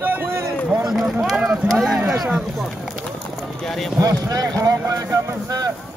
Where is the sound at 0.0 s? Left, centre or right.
Right.